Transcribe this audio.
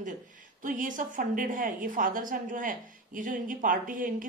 तो ये सब फंडेड है, ये फादर सन जो है, ये जो इनकी पार्टी है, इनके।